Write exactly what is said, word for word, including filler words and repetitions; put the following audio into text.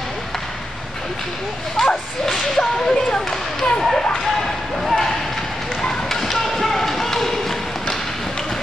Oh, she's always.